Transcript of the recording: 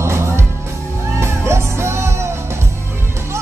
Eso.